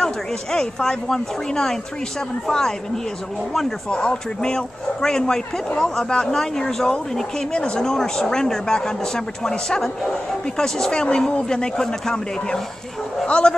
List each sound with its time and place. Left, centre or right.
0.0 s speech: centre
3.9 s a man's voice: centre